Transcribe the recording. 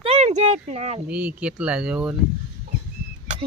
ત્રણ જાતના આવે. એ કેટલા જોવો ને.